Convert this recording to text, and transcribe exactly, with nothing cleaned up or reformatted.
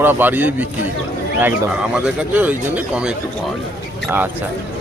ওরা বাড়িয়ে বিক্রি করে। একদম। আর আমাদের কাছে ওই জন্য কমে একটু পাওয়া যায়। আচ্ছা।